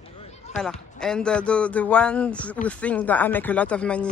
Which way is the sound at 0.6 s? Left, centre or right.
Centre.